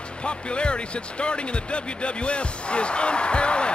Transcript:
Popularity since starting in the WWF is unparalleled.